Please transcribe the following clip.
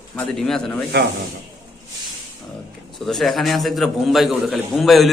মাদি ডিমে আছে না ভাই? হ্যাঁ হ্যাঁ হ্যাঁ। ওকে, তো দর্শক, এখানে আছে একটা বোম্বাই কবুতর, খালি বোম্বাই হইলে।